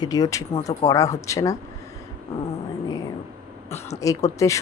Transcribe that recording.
Video ঠিকমতো করা হচ্ছে না, মানে এই করতে।